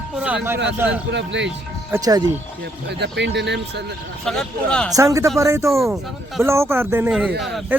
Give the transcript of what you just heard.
Sangatpura village. اچھا جی۔ Yeah, the پنڈ name Sangatpura. سنگت پورے توں بلانگ کردے نیں ایہہ۔